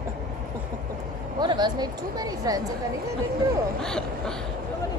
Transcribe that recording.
One of us made too many friends, if anything, didn't you? Too many.